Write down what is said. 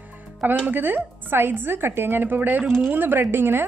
അപ്പോൾ നമുക്കിത് sides cut ചെയ്യാം. ഞാനിപ്പോൾ ഇവിടെ ഒരു 3 ബ്രെഡ് ഇങ്ങനെ